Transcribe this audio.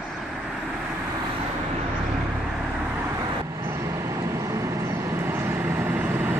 (no speech)